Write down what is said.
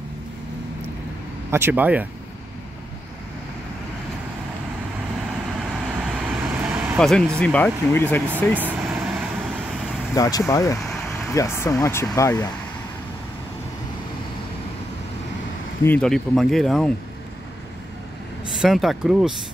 Atibaia. Fazendo desembarque, um Willys L6 da Atibaia, Viação Atibaia. Indo ali pro Mangueirão, Santa Cruz.